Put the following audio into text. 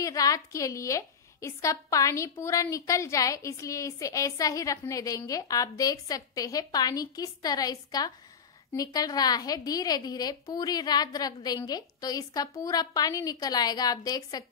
रात के लिए इसका पानी पूरा निकल जाए इसलिए इसे ऐसा ही रखने देंगे। आप देख सकते हैं पानी किस तरह इसका निकल रहा है। धीरे धीरे पूरी रात रख देंगे तो इसका पूरा पानी निकल आएगा। आप देख सकते।